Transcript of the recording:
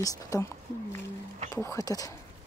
Есть потом пух этот.